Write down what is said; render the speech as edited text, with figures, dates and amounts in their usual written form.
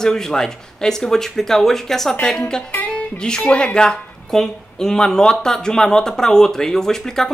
O slide. É isso que eu vou te explicar hoje, que é essa técnica de escorregar com uma nota de uma nota para outra. E eu vou explicar como